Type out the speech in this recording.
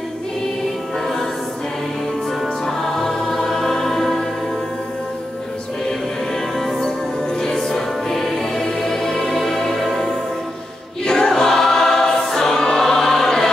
Beneath the stains of time, as feelings disappear. You are someone.